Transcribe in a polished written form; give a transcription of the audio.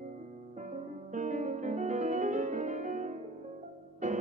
(no speech)